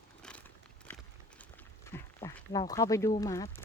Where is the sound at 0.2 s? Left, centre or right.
Centre.